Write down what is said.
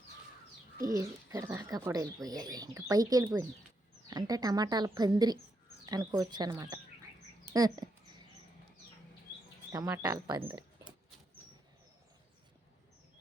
ఇక్కడ దాకా కూడా వెళ్ళిపోయాయి, ఇంకా పైకి వెళ్ళిపోయింది. అంటే టమాటాల పందిరి అనుకోవచ్చు అనమాట. టమాటాల పందిరి.